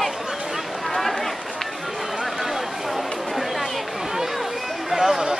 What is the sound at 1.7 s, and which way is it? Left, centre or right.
Run, centre.